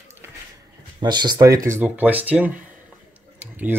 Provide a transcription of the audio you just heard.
Значит, состоит из двух пластин. Из